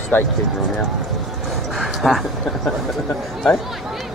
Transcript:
State kid you're now. Hey?